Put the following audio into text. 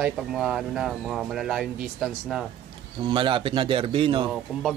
Pag mga ano na, mga malalayong distance na. Yung malapit na derby, no? So, kumbaga.